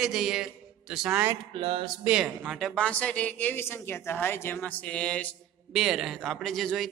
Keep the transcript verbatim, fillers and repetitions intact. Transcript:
દઈએ તો સાઠ પ્લસ બે માટે બાસઠ એક એવી સંખ્યા થાય જેમાં શેષ બે રહે. તો આપણે જે જોઈ.